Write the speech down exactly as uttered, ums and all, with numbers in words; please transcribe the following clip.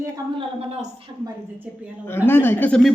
एका मुलाला मला असं हाक मारायचं चेपी. नाही नाही कसं मी.